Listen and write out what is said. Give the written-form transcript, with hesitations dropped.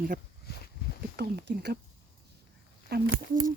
กับไปต้มกินกับตำบักหุ่ง